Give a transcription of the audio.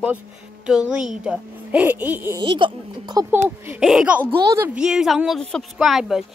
Was the leader. He got a couple, he got loads of views and loads of subscribers.